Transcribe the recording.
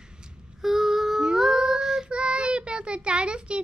Ooh, play build a dynasty.